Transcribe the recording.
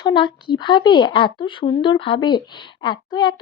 না কীভাবে এত সুন্দরভাবে এত একটা।